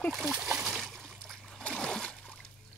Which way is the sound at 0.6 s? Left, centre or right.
Centre.